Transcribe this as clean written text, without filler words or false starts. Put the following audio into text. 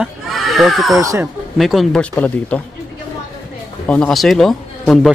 40%. May Converse pala dito. Oh, nakasale oh. Converse.